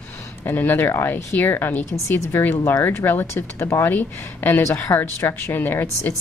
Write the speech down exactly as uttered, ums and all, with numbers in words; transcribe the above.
And another eye here. Um, you can see it's very large relative to the body, and there's a hard structure in there. It's, it's